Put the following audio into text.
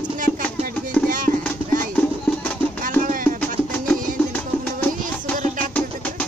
పడిపోయిందా రాయి. మళ్ళీ పొద్దున్నే ఏం తినుకోకుండా పోయి షుగర్ డాక్టర్ దగ్గర.